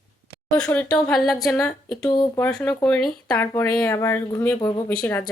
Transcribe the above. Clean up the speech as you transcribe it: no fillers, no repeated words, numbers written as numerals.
তো শরীরটাও ভালো লাগছে না, একটু পড়াশোনা করে নিই, তারপরে আবার ঘুমিয়ে পড়বো, বেশি রাত।